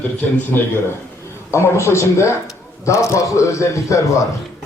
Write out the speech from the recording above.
Kendisine göre. Ama bu seçimde daha farklı özellikler var.